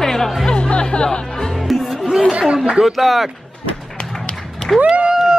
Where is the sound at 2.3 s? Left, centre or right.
Right.